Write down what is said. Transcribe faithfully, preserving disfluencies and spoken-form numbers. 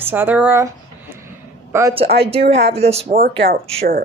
cetera. But I do have this workout shirt.